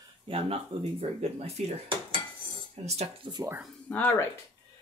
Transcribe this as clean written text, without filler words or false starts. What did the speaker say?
Yeah, I'm not moving very good. My feet are kind of stuck to the floor. All right.